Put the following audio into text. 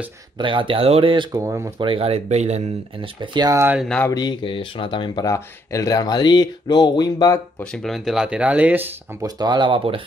Regateadores, como vemos por ahí Gareth Bale en especial, Gnabry, que suena también para el Real Madrid. Luego wingback, pues simplemente laterales, han puesto Alaba, por